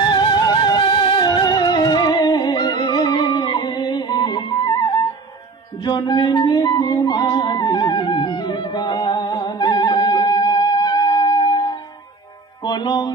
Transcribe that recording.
জন্মেন্দ্রে কুমারী কালে। কলঙ্ক।